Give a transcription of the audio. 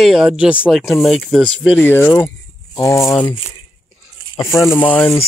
Hey, I'd just like to make this video on a friend of mine's